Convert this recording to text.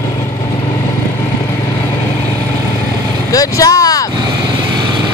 Good job.